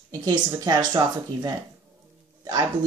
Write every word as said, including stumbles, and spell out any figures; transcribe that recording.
in case of a catastrophic event. I believe.